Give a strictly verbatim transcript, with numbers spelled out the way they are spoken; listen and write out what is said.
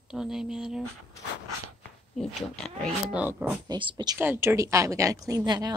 Don't I matter? You do matter, you little girl face. But you got a dirty eye. We gotta clean that out.